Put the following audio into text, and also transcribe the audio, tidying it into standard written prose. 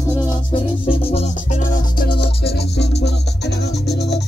Pero no.